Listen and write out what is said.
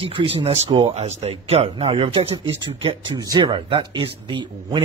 Decreasing their score as they go. Now, your objective is to get to 0. That is the winning.